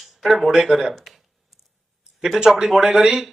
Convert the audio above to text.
એને મોઢે કર્યા. કેટલી ચોપડી મોઢે કરી?